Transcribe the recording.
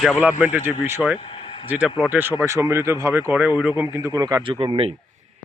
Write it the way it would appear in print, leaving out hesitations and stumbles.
ডেভেলপমেন্টের যে বিষয়, যেটা প্লটের সবাই সম্মিলিতভাবে করে, ওই রকম কিন্তু কোনো কার্যক্রম নেই।